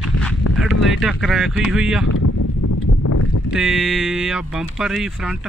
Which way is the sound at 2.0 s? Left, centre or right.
Left.